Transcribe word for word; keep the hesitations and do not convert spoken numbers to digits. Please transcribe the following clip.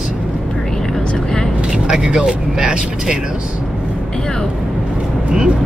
Burritos, okay. I could go mashed potatoes. Ew. Hmm?